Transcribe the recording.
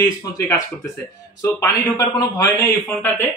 Smoothly কাজ করতেছে। So পানি ঢোকার কোনো ভয় নেই এই ফোনটাতে।